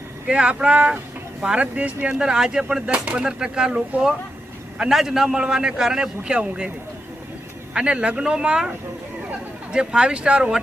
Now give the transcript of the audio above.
કે આપણા ભારત દેશની અંદર આજે પણ 10-15% લોકો અનાજ ન મળવાને કારણે ભૂખ્યા ઊંઘે છે અને લગ્નોમાં જે 5 સ્ટાર.